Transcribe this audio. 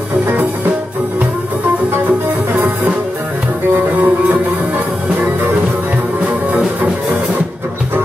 (no speech)